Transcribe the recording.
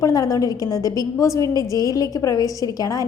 ഇപ്പോൾ നടന്നുകൊണ്ടിരിക്കുന്നത്. Big boss വീടിന്റെ ജയിലിലേക്ക് പ്രവേശിച്ചിരിക്കുകയാണ്.